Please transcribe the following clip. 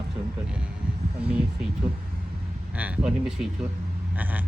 0ตัวนี้มันมีสี่ชุด อ่า ตัวนี้มีสี่ชุด อ่าฮะ